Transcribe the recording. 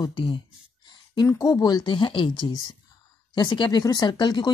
होती हैं, इनको बोलते हैं एजेस। जैसे कि आप देख रहे हो सर्कल की कोई।